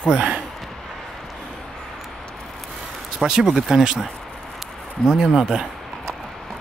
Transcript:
Спасибо, говорит, конечно, но не надо.